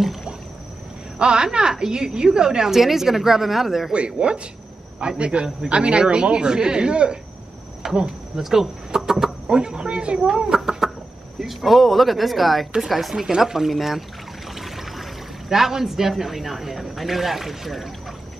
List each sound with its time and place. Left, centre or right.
0.0 s rowboat: centre
1.2 s a woman's voice: right; by 3.9 s centre
3.9 s a man's voice: right
7.8 s insect: right
8.5 s speech: centre
9.5 s speech: right
10.5 s chicken: centre
11.6 s a woman's voice: centre